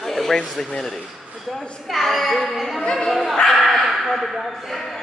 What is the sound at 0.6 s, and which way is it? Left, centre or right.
Speech, centre.